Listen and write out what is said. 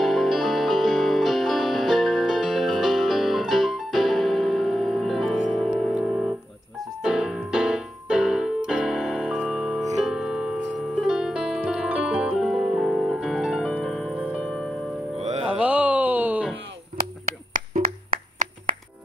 Ouais, tu vois, c'est stylé. Bravo!